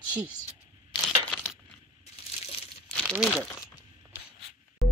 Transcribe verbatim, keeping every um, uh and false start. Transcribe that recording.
Cheese. Doritos.